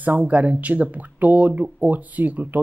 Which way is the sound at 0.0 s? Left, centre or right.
Right.